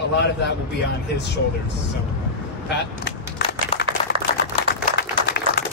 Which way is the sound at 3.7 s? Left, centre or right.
Centre.